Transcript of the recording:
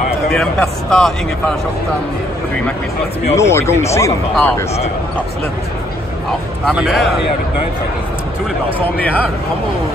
Det är den bästa ingefärashotten på DreamHack Winter. Någonsin faktiskt. Ja, absolut. Ja, nej, men det är Jag är jävligt nöjd faktiskt. Otroligt bra. Så om ni är här, kom och